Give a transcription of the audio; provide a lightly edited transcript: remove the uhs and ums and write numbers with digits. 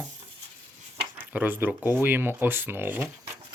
Роздруковуємо основу.